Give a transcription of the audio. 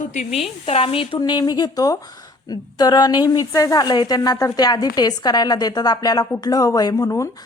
होती मी, तर आम्ही इथून नेहमी घेतो, तर नेहमीच झालंय त्यांना, तर ते आधी टेस्ट करायला देतात आपल्याला कुठलं हवंय म्हणून.